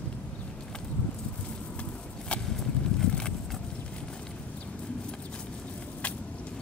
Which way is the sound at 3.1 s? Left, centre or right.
Centre.